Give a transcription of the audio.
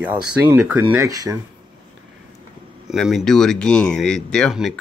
Y'all seen the connection. Let me do it again. It definitely